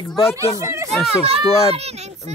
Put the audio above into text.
Button and subscribe.